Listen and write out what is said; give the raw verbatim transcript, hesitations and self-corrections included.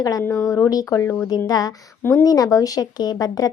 ಗಳನ್ನು ರೂಢಿಕೊಳ್ಳುವುದರಿಂದ ಮುಂದಿನ ಭವಿಷ್ಯಕ್ಕೆ ಭದ್ರತೆ.